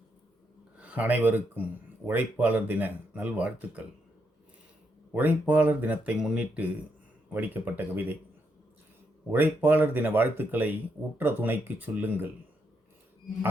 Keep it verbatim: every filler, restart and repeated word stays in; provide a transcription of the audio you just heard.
அனைவருக்கும் உழைப்பாளர் தின நல்வாழ்த்துக்கள். உழைப்பாளர் தினத்தை முன்னிட்டு வடிக்கப்பட்ட கவிதை. உழைப்பாளர் தின வாழ்த்துக்களை உற்ற துணைக்கு சொல்லுங்கள்.